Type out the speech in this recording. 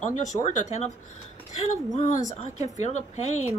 On your shoulder, Ten of Wands. I can feel the pain.